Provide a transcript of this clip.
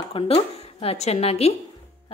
ಹಾಕ್ಕೊಂಡು ಚೆನ್ನಾಗಿ.